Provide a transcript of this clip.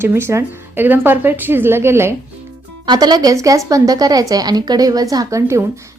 मिश्रण एकदम परफेक्ट शिजलं गेलंय. आता लगेच गॅस बंद करायचा आहे आणि कढईवर झाकण ठेवून.